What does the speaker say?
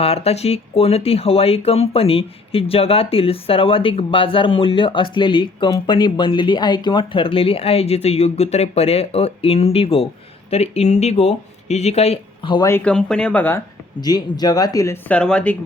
भारताची कोणती हवाई कंपनी ही जगातील सर्वाधिक बाजार मूल्य असलेली कंपनी बनलेली आहे किंवा ठरलेली आहे? जिचं योग्य उत्तर आहे पर्याय अ, इंडिगो. तर इंडिगो ही जी काही हवाई कंपनी आहे बघा, जी जगातील सर्वाधिक.